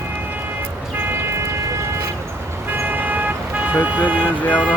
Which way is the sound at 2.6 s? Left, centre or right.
Right.